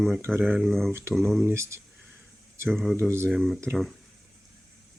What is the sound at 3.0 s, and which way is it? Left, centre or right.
Speech, right.